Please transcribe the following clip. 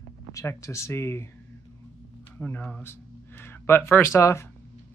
Check to see. Who knows? But first off,